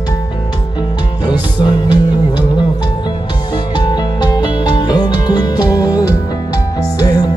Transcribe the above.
Jossain muualla vois jonkun toisen.